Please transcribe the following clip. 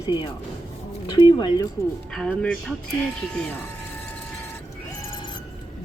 주세요. 투입 완료 후 다음을 터치해 주세요.